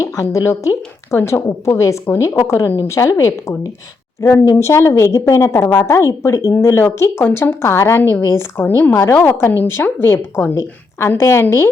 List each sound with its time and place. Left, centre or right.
0.0 s a woman's voice: left